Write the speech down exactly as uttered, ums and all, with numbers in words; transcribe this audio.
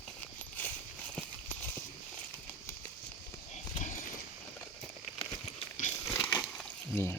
นี่